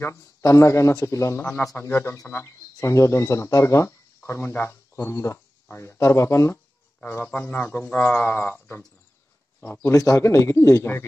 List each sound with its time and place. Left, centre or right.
0.0 s speech: left
2.4 s speech: left
7.0 s speech: left
9.6 s speech: left